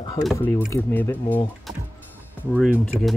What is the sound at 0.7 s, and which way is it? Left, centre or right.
Speech, centre.